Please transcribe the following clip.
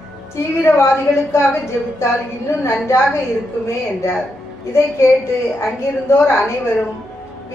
தீவிரவாதிகளுக்காக ஜெபித்தால் இன்னும் நன்றாக இருக்குமே என்றார். இதை கேட்டு அங்கிருந்தோர் அனைவரும்.